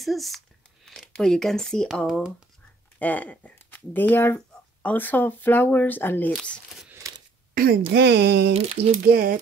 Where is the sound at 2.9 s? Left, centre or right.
Left.